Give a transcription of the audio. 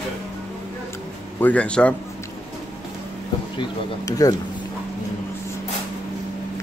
What are you getting, Sam? Double cheeseburger. Again.